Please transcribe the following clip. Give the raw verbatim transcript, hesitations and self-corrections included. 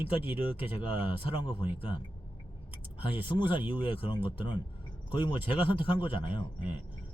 지금까지 이렇게 제가 살아온 거 보니까 사실 스무 살 이후에 그런 것들은 거의 뭐 제가 선택한 거잖아요. 예.